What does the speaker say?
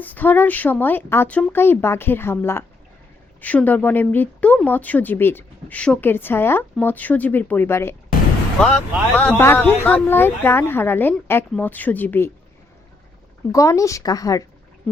ধরার সময় আচমকাই বাঘের হামলা। সুন্দরবনে মৃত্যু মৎস্যজীবীর, শোকের ছায়া মৎস্যজীবীর পরিবারে। বাঘের হামলায় প্রাণ হারালেন এক মৎস্যজীবী গণেশ কাহার।